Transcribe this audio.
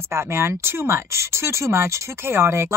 Batman. Too much. Too, too much. Too chaotic.